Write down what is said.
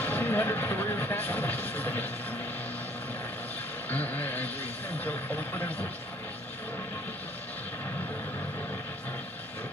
1,500 career tackles. I agree. Until open.